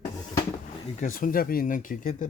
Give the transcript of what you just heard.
이렇게 손잡이 있는 기계들.